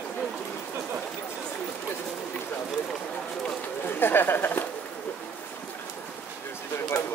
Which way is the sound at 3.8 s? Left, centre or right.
Left.